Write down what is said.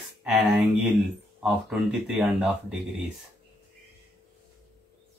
An angle of 23.5 degrees.